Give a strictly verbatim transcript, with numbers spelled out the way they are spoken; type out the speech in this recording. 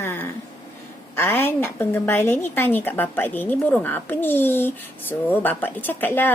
Anak penggembala ni tanya kat bapak dia, "Ni burung apa ni?" So, bapak dia cakap lah.